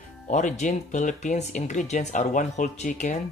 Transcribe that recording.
Origin Philippines. Ingredients are 1 whole chicken,